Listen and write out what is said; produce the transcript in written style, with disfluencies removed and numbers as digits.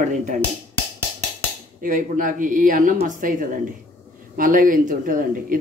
తింటండి. ఇక ఇప్పుడు నాకు ఈ అన్నం మస్తు అవుతుందండి. మళ్ళీ ఇక ఇంత ఉంటుందండి.